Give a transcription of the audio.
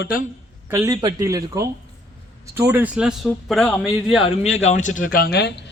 தோட்டம் கள்ளிப்பட்டியில் இருக்கும். ஸ்டூடெண்ட்ஸ்லாம் சூப்பராக அமைதியாக அருமையாக கவனிச்சிட்டு இருக்காங்க.